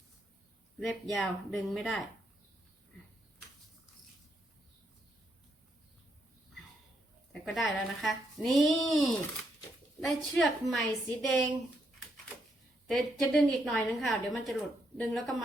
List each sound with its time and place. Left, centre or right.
0.8 s speech: centre
7.4 s speech: centre
12.9 s speech: centre